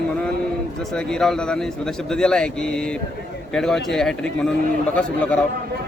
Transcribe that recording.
म्हणून जसं की राहुल दादांनी सुद्धा शब्द दिला आहे की पेडगावचे हॅट्रिक म्हणून बकासूरला करावं.